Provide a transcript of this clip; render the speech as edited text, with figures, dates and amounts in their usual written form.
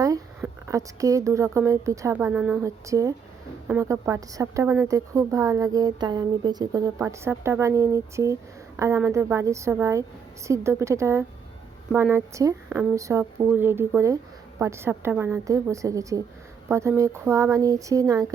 আজকে দু রকমের পিঠা বানানো হচ্ছে। আমাকে পাটিসাপটা বানাতে খুব ভালো লাগে, তাই আমি বেশি করে পাটিসাপটা বানিয়ে নিচ্ছি। আর আমাদের বাড়ির সবাই সিদ্ধ পিঠেটা বানাচ্ছে। আমি সব পুর রেডি করে পাটিসাপটা বানাতে বসে গেছি। প্রথমে খোয়া বানিয়েছি। নারকেল।